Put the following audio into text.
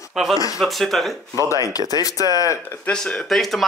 Maar wat zit daarin? Wat denk je? Het heeft te maken.